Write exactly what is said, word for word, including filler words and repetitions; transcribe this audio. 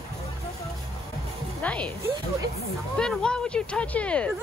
Nice. Ew, it's so. Ben, why would you touch it?